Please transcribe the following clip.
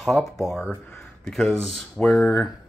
Top bar, because where